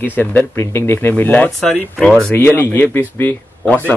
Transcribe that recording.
के अंदर प्रिंटिंग देखने मिल रहा है। बहुत सारी प्रिंट्स यहाँ और रियली पे ये पीस भी आप देख। ऑसम।